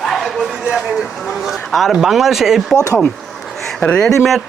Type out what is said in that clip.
আর বাংলাদেশে এই প্রথম রেডিমেড।